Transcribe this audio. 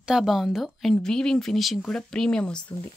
బాగుందో. And weaving finishing కూడా premium వస్తుంది.